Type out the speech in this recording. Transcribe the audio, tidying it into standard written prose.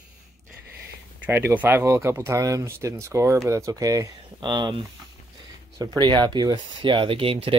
Tried to go 5-hole a couple times, didn't score, but that's okay. So pretty happy with, yeah, the game today.